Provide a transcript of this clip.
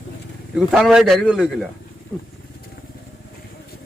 ইগু তান ভাই ডাইরেক্ট লই গেলা।